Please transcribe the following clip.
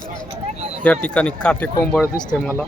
या ठिकाणी काटे कोंबळ दिसते मला.